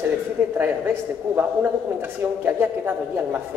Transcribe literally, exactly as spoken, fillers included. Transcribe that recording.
Se decide traer desde Cuba una documentación que había quedado allí almacenada.